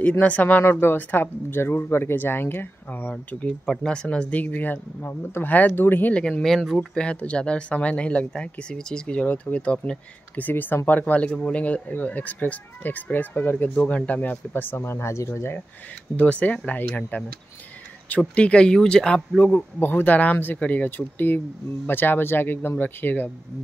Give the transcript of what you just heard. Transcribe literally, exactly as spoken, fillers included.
इतना सामान और व्यवस्था आप ज़रूर करके जाएंगे। और चूँकि पटना से नज़दीक भी है, मतलब है दूर ही, लेकिन मेन रूट पे है तो ज़्यादा समय नहीं लगता है। किसी भी चीज़ की ज़रूरत होगी तो अपने किसी भी संपर्क वाले के बोलेंगे एक्सप्रेस एक्सप्रेस पकड़ के दो घंटा में आपके पास सामान हाजिर हो जाएगा, दो से ढाई घंटा में। छुट्टी का यूज आप लोग बहुत आराम से करिएगा, छुट्टी बचा बचा के एकदम रखिएगा।